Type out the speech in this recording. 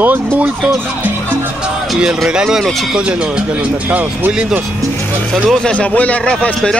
Dos bultos y el regalo de los chicos de los mercados. Muy lindos. Saludos a Samuel, a Rafa, Esperanza.